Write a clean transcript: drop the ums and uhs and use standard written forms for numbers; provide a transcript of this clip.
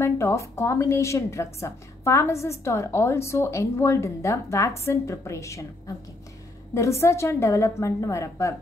Of combination drugs. Pharmacists are also involved in the vaccine preparation. Okay. இந்த research and டெவலப்மெண்ட்னு வரப்ப